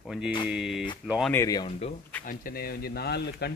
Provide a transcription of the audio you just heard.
ಒಂಜಿ lawn area ಉಂಡು. ಅಂಚನೆ ಒಂಜಿ 4.